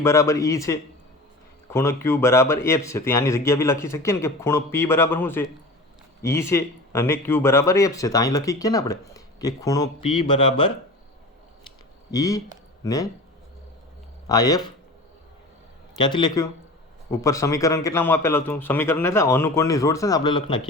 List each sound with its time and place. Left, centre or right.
0.0 s speech: centre
12.1 s speech: centre
14.3 s speech: centre
16.0 s speech: centre